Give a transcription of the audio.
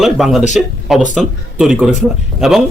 বাংলাদেশে অবস্থান তৈরি করে ফেলা এবং।